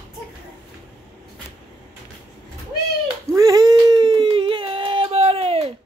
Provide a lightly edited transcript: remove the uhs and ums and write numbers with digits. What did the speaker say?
Whee! Woohoo! Yeah, buddy!